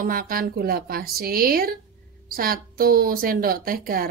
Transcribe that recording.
Makan gula pasir, 1 sendok teh garam.